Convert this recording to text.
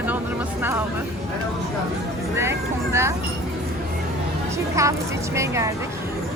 Dondurmasını aldı. Biz de kumda Türk kahvesi içmeye geldik.